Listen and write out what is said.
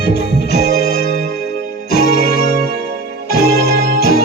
(no speech)